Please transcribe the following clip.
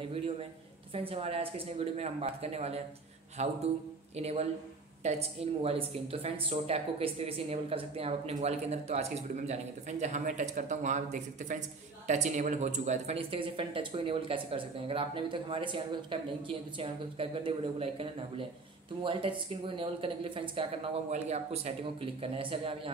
Video में। तो friends हमारे आज के इस नए वीडियो में हम बात करने वाले हैं how to enable touch in mobile screen. तो friends show tap को किस तरीके से इनेबल कर सकते हैं आप अपने मोबाइल के अंदर, तो आज की इस वीडियो में हम जानेंगे। तो फ्रेंड्स जहाँ मैं टच करता हूँ वहाँ आप देख सकते हैं friends touch enable हो चुका है। तो फ्रेंड्स इस तरीके से फ्रेंड टच को इनेबल कैसे कर सकते हैं। अगर आपने अभी तक हमारे चैनल को सब्सक्राइब नहीं किया है तो चैनल को सब्सक्राइब कर दे, वीडियो को लाइक करना ना भूलें। तो mobile touch screen को इनेबल करने के लिए फ्रेंड्स क्या करना होगा, मोबाइल की आपको सेटिंग को क्लिक करना है। ऐसे अभी आप यहाँ।